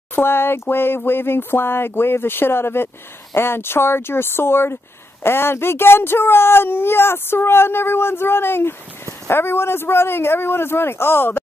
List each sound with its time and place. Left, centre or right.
0.1 s speech: left